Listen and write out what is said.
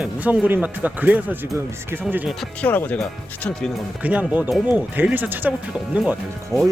우성그린마트가 그래서 지금 미스키 성지 중에 top tier라고 제가 추천드리는 겁니다. 그냥 뭐 너무 데일리샷 찾아볼 필요도 없는 것 같아요. 거의.